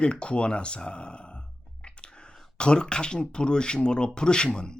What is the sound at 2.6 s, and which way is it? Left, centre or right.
Speech, left.